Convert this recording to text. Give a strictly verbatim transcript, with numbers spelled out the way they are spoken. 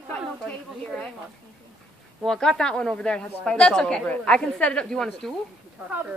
Got no table here, eh? Well, I got that one over there. It has spiders all That's okay. over it. I can set it up. Do you want a stool?